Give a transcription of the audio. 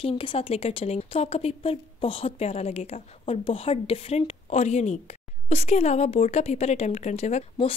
Theme के साथ लेकर चलेंगे तो आपका पेपर बहुत प्यारा लगेगा और बहुत डिफरेंट और यूनिक। उसके अलावा बोर्ड का पेपर अटेम्प्ट करते वक्त।